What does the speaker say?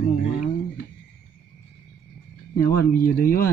Nyawan ieu deui.